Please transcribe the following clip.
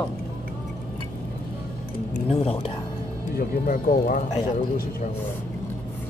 Noodle time。呢隻叫咩歌話？哎呀。細佬都識唱喎。